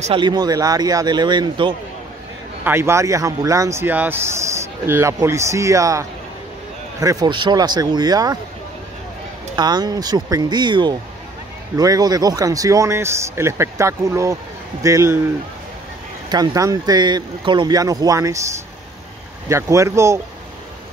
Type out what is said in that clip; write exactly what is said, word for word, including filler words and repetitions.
Salimos del área del evento. Hay varias ambulancias, la policía reforzó la seguridad, han suspendido luego de dos canciones el espectáculo del cantante colombiano Juanes. De acuerdo.